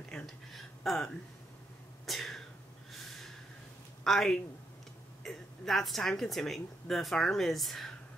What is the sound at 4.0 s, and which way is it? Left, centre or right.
Speech, centre.